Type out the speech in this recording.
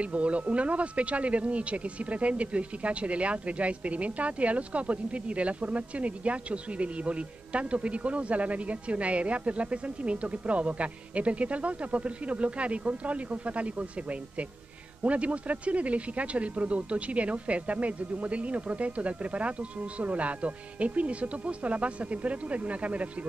Volo, una nuova speciale vernice che si pretende più efficace delle altre già sperimentate ha lo scopo di impedire la formazione di ghiaccio sui velivoli, tanto pericolosa la navigazione aerea per l'appesantimento che provoca e perché talvolta può perfino bloccare i controlli con fatali conseguenze. Una dimostrazione dell'efficacia del prodotto ci viene offerta a mezzo di un modellino protetto dal preparato su un solo lato e quindi sottoposto alla bassa temperatura di una camera frigorifera.